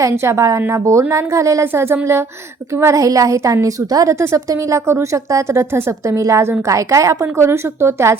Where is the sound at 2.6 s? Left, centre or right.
Right.